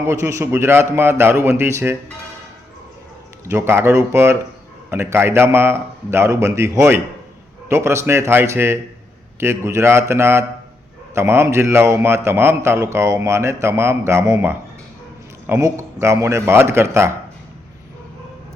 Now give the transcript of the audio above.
માંગુ છું, શું ગુજરાતમાં દારૂબંધી છે? જો કાગળ ઉપર અને કાયદામાં દારૂબંધી હોય તો પ્રશ્ન એ થાય છે કે ગુજરાતના તમામ જિલ્લાઓમાં, તમામ તાલુકાઓમાં અને તમામ ગામોમાં, અમુક ગામોને બાદ કરતાં.